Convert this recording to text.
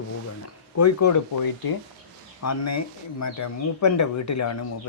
പോവുകയാണ്. കോഴിക്കോട് പോയിട്ട് അന്ന് മറ്റേ മൂപ്പന്റെ വീട്ടിലാണ് മൂപ്പൻ.